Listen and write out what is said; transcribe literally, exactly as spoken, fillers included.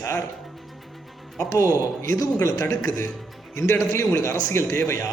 Sir. அப்போது எது உங்களை தடுக்குது? இந்த இடத்துலையும் உங்களுக்கு அரசியல் தேவையா?